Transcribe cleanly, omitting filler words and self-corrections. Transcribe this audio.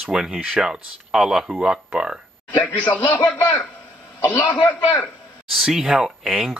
When he shouts, Allahu Akbar. Like this, Allahu Akbar! Allahu Akbar! See how angry